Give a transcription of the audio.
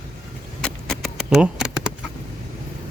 No?